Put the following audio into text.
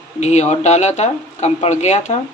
घी और डाला था, कम पड़ गया था।